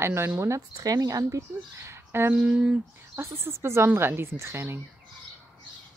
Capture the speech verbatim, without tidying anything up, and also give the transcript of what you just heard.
Ein neun-Monats-Training anbieten. Ähm, was ist das Besondere an diesem Training?